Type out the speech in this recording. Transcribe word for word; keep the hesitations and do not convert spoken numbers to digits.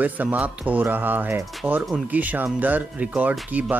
समाप्त हो रहा है और उनकी शानदार रिकॉर्ड की बात।